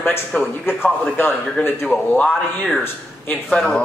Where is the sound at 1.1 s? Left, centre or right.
Left.